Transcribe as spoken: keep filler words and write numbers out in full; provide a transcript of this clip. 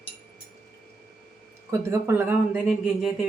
కొద్దిగా పుల్లగా ఉంది, నేను గింజ అయితే.